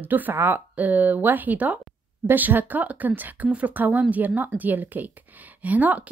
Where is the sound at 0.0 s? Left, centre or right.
Right.